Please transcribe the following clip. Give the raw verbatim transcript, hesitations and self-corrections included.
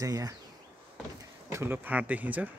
चाहिँ यहाँ ठुलो फाँट देखिन्छ।